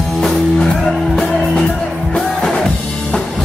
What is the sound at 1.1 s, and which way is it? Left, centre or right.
Music, centre.